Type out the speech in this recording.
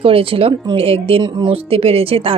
করেছিল, একদিন মুছতে পেরেছে। তার।